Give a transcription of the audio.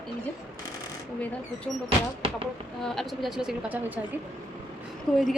এই যে ওয়েদার প্রচণ্ড খারাপ, কাপড় অল্প স্বল্প যা ছিল সেগুলো কাচা হয়েছে আর কি। তো এদিকে।